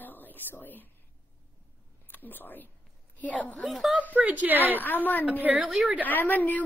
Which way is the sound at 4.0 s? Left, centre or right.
Right.